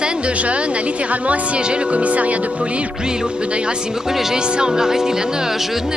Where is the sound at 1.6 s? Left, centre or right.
Right.